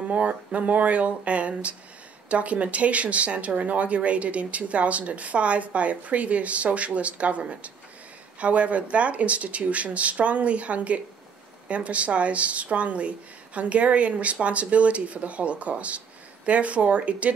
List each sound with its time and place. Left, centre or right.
0.1 s speech: right